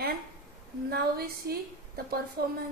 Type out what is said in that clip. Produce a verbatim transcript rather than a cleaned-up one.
And now we see the performance.